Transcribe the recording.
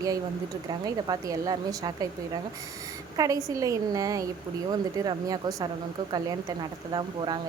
ஆகி வந்துட்டுருக்குறாங்க. இதை பார்த்து எல்லாருமே ஷாக் ஆகி போயிடுறாங்க. கடைசியில் என்ன, எப்படியும் வந்துட்டு ரம்யாவுக்கும் சரவணனுக்கும் கல்யாணத்தை நடத்த தான் போகிறாங்க.